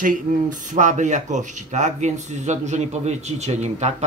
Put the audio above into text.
Słabej jakości, tak? Więc za dużo nie powiercicie nim, tak?